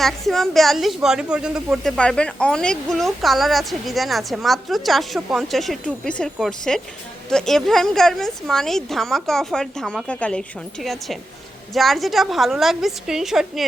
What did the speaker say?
Maximum 42 body পর্যন্ত পড়তে পারবেন। অনেকগুলো কালার আছে, ডিজাইন আছে। মাত্র 450-এর টু পিসের কোর্সেট। তো ইব্রাহিম গার্মেন্টস মানেই ধামাকা অফার, ধামাকা কালেকশন, ঠিক আছে? যার যেটা ভালো লাগবে স্ক্রিনশট নিয়ে।